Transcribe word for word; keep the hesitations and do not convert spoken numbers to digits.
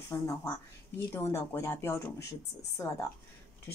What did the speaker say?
分的话，伊东的国家标准是紫色的。这。